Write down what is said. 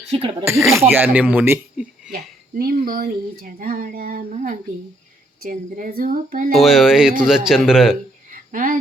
इकडं बघा, इकडं. घ्या निंबुनी. घ्या. निंबोनीच्या झाडामागे चंद्र झोपला. होय, तुझा चंद्र.